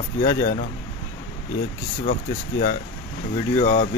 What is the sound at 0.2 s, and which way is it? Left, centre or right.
Speech, left.